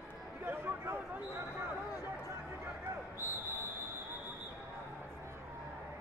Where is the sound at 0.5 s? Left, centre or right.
Right.